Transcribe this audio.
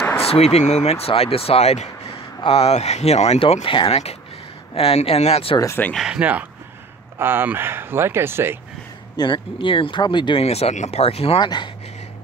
Sweeping movement side to side, and don't panic, and that sort of thing. Now, like I say, you're probably doing this out in the parking lot.